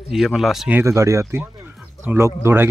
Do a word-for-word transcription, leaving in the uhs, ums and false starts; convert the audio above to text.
ये अपना लास्ट यहीं तक गाड़ी आती है। हम लोग दो ढाई।